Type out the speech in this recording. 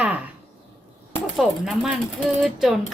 ผสมน้ำมันพืชจน